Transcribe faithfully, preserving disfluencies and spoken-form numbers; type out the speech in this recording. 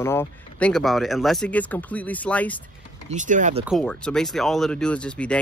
Off. Think about it. Unless it gets completely sliced, you still have the cord. So basically all it'll do is just be dangling.